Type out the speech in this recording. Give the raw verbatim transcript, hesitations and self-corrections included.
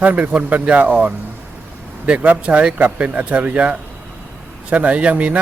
ท่านเป็นคนปัญญาอ่อน เด็กรับใช้กลับเป็นอัจฉริยะ ไฉนยังมีหน้า